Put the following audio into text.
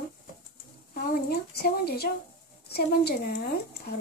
다음은요, 세 번째죠. 세 번째는 바로.